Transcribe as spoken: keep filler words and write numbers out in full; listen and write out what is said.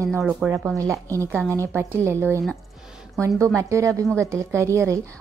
നിന്നോളൂ, കുഴപ്പമില്ല, എനിക്കങ്ങനെ പറ്റില്ലല്ലോ എന്ന്. മുൻപ് മറ്റൊരു അഭിമുഖത്തിൽ കരിയറിൽ.